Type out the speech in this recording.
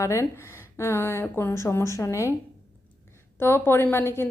পারেন, কোনো সমস্যা নেই। তো পরিমাণে কিন্তু।